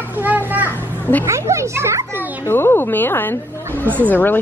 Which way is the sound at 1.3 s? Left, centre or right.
Right.